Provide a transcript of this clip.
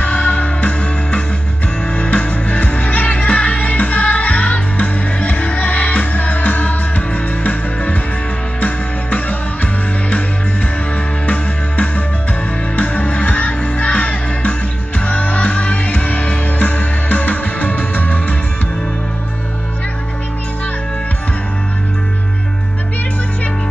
A beautiful tribute.